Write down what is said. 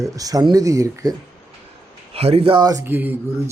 சந்நிதி இருக்குது. ஹரிதாஸ்கிரி குருஜி.